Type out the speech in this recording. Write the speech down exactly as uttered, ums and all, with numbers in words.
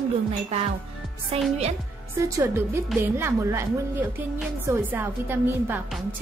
Đường này vào. Xay nhuyễn. Dưa chuột được biết đến là một loại nguyên liệu thiên nhiên dồi dào vitamin và khoáng chất.